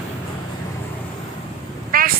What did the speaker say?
Pers.